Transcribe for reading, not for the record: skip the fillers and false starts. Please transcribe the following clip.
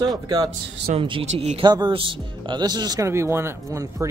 So I've got some GTE covers. This is just going to be one pretty